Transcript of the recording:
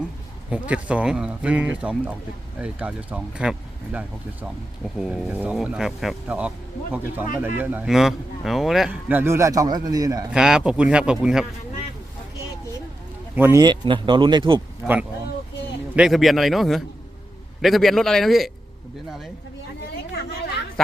672 672มันออก7ไอ้972 ครับ ไม่ได้672 โอ้โหครับครับ ถ้าออก672ก็ได้เยอะหน่อย เนาะเอาละ เนี่ยดูได้ช่องรัชนีน่ะ ครับขอบคุณครับขอบคุณครับ วันนี้นะรอลุ้นเลขทูบก่อน เลขทะเบียนอะไรเนาะเหรอเลขทะเบียนรถอะไรนะพี่ ทะเบียนอะไร ทะเบียนอะไร